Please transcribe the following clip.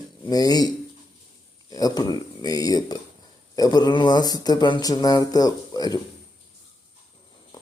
May, April, May, April മാസത്തെ pension നേരത്തെ വരും.